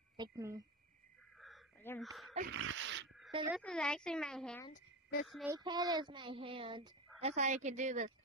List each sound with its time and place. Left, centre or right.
0.2 s child singing: centre
1.4 s a sound: centre
2.5 s dog: right
3.5 s speech: centre
4.6 s a sound: left
5.2 s child singing: centre
7.2 s a woman's voice: right